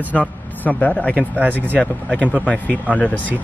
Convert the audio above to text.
It's not bad. As you can see, I can put my feet under the seat.